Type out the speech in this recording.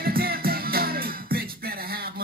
Damn thing funny. Bitch better have my.